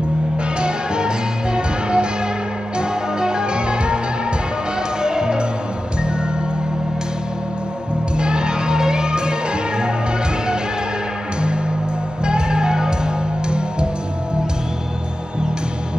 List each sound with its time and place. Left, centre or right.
0.6 s music: right
5.0 s music: right
8.2 s music: right
12.3 s music: right